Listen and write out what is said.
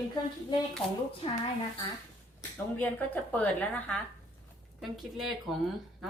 เป็นเครื่องคิดเลขของลูกชายนะคะ โรงเรียนก็จะเปิดแล้วนะคะ เครื่องคิดเลขของน้อง